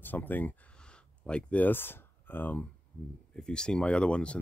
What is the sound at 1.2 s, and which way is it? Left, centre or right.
Speech, left.